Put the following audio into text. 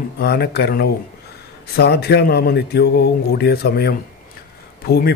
ആനക്കരണവും സാധ്യാനാമ നിത്യോഗവും കൂടിയ സമയം ഭൂമി.